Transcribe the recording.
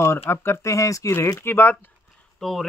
और अब करते हैं इसकी रेट की बात। तो।